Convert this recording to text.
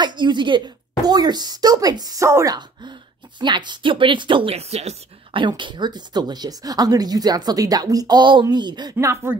Not using it for your stupid soda! It's not stupid, it's delicious! I don't care if it's delicious. I'm gonna use it on something that we all need, not for